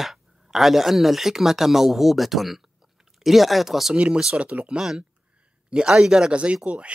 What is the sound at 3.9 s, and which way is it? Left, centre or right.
Speech, right.